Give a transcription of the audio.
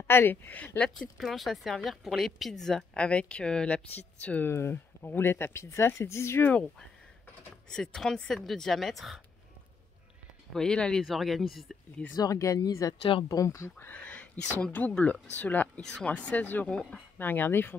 Allez, la petite planche à servir pour les pizzas avec la petite roulette à pizza, c'est 18 €. C'est 37 de diamètre. Vous voyez là les organisateurs bambou. Ils sont doubles, ceux-là. Ils sont à 16 €. Mais regardez, ils font